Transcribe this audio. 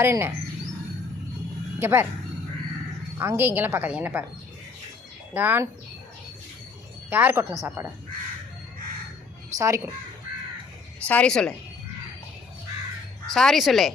என்ன இங்கே பார், அங்கே இங்கெல்லாம் பார்க்காத, என்ன பார். டான், யார் கொட்டின சாப்பாடு? சாரி கொடு, சாரி சொல்லு, சாரி சொல்லு.